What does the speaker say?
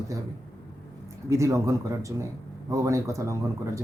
হতে হবে বিধি লঙ্ঘন করার জন্যে, ভগবানের কথা লঙ্ঘন করার জন্য।